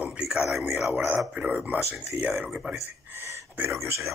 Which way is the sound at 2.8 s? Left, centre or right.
Right.